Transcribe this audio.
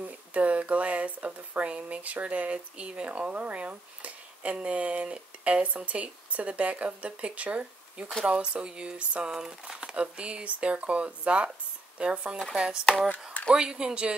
The glass of the frame. Make sure that it's even all around. And then add some tape to the back of the picture. You could also use some of these. They're called Zots. They're from the craft store. Or you can just